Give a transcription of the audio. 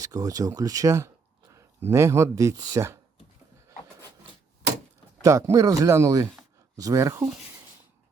Цього ключа не годиться. Так, ми розглянули зверху.